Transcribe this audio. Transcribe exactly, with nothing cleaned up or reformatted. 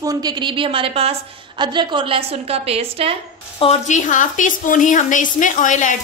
Spoon के करीब ही हमारे पास अदरक और लहसुन का पेस्ट है और जी हाफ टी स्पून ही हमने इसमें ऑयल ऐड।